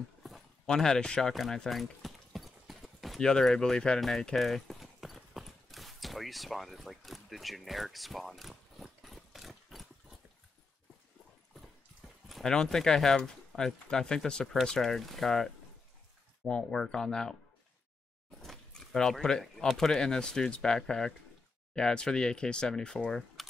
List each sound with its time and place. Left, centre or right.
0.7 s speech: centre
1.3 s clip-clop: centre
3.2 s a sound: centre
12.3 s speech: centre
18.4 s speech: centre